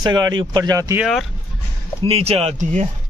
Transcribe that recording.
से गाड़ी ऊपर जाती है और नीचे आती है।